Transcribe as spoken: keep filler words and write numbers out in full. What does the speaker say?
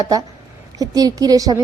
आता ही तिरकी रेषा मी.